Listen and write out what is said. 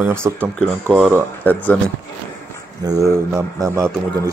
Nagyon szoktam külön karra edzeni, nem látom ugyanis.